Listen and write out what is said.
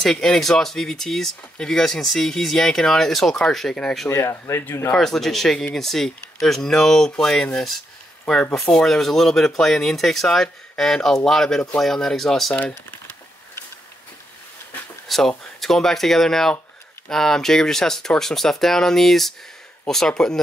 Intake and exhaust VVTs. If you guys can see, he's yanking on it. This whole car's shaking, actually. Yeah, they do not. The car's legit shaking. You can see there's no play in this. Where before there was a little bit of play in the intake side and a lot of bit of play on that exhaust side. So it's going back together now. Jacob just has to torque some stuff down on these. We'll start putting